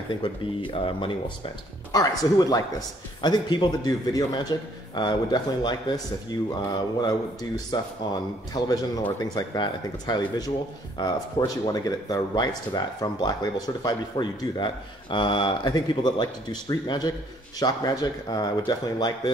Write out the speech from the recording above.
I think would be money well spent. All right, so who would like this? I think people that do video magic would definitely like this. If you want to do stuff on television or things like that, I think it's highly visual. Of course, you want to get the rights to that from Blacklabel Certified before you do that. I think people that like to do street magic, shock magic, would definitely like this.